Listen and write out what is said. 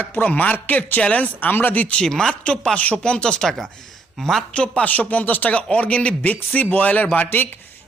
পুরো market challenge আমরা দিচ্ছি মাত্র 550 টাকা, মাত্র 550 টাকা। Organdie বেক্সি বয়েলের batik.